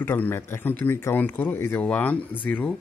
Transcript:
Total math. এখন তুমি count করো, এই যে 1 0।